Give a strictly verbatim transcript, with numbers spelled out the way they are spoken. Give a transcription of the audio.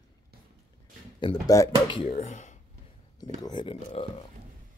In the back back here, let me go ahead and uh,